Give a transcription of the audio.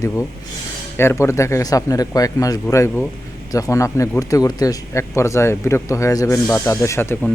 দিব। এরপরে দেখা গেছে আপনার কয়েক মাস ঘুরাইব, যখন আপনি ঘুরতে ঘুরতে এক পর্যায়ে বিরক্ত হয়ে যাবেন বা তাদের সাথে কোনো।